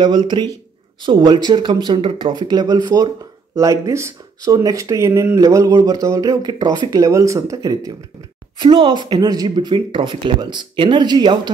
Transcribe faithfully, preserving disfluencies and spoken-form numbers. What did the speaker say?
Level three. So vulture comes under trophic level four, like this. So next ಏನೇನು ಲೆವೆಲ್ಗಳು ಬರ್ತಾವಲ್ರಿ, ಅವಕ್ಕೆ trophic levels ಅಂತ ಕರಿತೀವಿ. Flow of energy between trophic levels. Energy ಯಾವ ಥರ.